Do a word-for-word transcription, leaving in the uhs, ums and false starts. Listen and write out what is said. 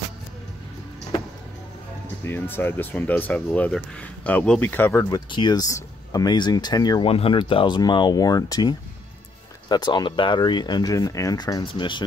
Look at the inside, this one does have the leather. Uh, will be covered with Kia's amazing ten year, one hundred thousand mile warranty. That's on the battery, engine, and transmission.